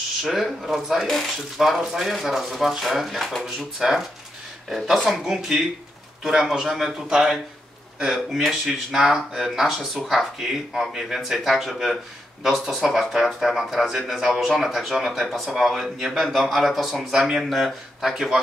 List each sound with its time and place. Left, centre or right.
0.2 s speech: centre
1.0 s speech: centre
1.3 s speech: centre
8.0 s speech: centre
15.2 s speech: centre